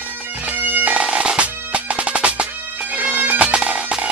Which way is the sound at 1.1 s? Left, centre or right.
Right.